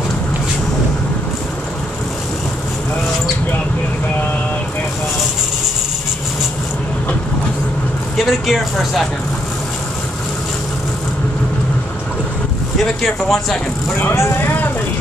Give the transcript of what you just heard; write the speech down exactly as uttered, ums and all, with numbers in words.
Uh, we dropped in about half hour. Give it a gear for a second. Give it gear for one second. Put it in.